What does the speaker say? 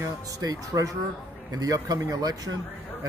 State Treasurer in the upcoming election. And